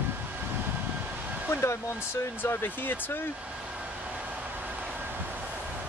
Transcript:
Window monsoons over here too.